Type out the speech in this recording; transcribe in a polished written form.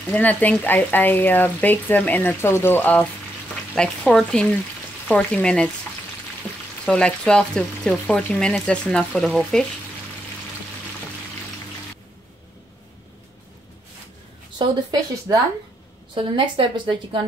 And then I think I baked them in a total of like 14 minutes. So like 12 to 14 minutes, that's enough for the whole fish. So the fish is done. So the next step is that you're going